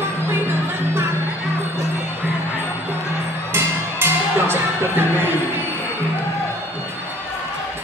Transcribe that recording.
ចប់ទឹកទី2។